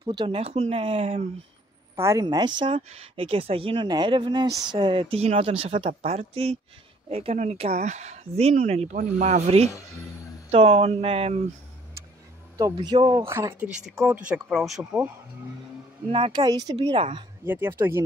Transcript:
Που τον έχουν πάρει μέσα και θα γίνουν έρευνες, τι γινόταν σε αυτά τα πάρτι. Κανονικά δίνουν λοιπόν οι μαύροι τον πιο χαρακτηριστικό τους εκπρόσωπο να καεί στην πυρά, γιατί αυτό γίνεται.